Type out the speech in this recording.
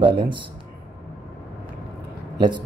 Balance. Let's